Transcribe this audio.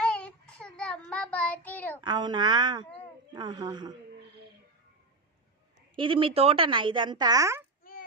ఇస్తుందమ్మ bottle. అవునా? ఆహాహా. ఇది మీ తోటనా ఇదంతా?